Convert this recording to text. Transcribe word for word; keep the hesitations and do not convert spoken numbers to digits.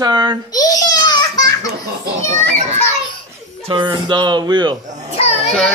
Turn. Turn the wheel. Turn.